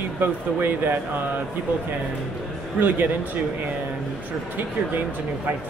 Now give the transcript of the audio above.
Both the way that people can really get into and sort of take your game to new heights.